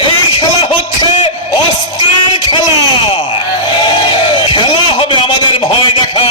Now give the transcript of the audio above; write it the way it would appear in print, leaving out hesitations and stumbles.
এই খেলা হচ্ছে অস্ত্রের খেলা। খেলা হবে আমাদের ভয় দেখা।